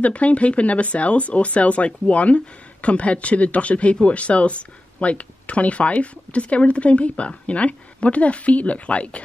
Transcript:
The plain paper never sells, or sells like one compared to the dotted paper, which sells like 25. Just get rid of the plain paper, you know? What do their feet look like?